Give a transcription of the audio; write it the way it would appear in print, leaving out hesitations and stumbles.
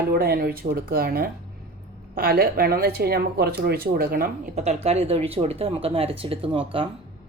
പാലൂടെ ഞാൻ ഒഴിച്ചു കൊടുക്കുകയാണ്. പാല് വേണമെന്ന് വെച്ച് കഴിഞ്ഞാൽ നമുക്ക് കുറച്ചുകൂടെ ഒഴിച്ചു കൊടുക്കണം. ഇപ്പോൾ തൽക്കാലം ഇത് ഒഴിച്ചു കൊടുത്ത് നമുക്കൊന്ന് അരച്ചെടുത്ത് നോക്കാം.